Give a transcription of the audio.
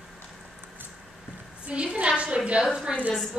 So you can actually go through this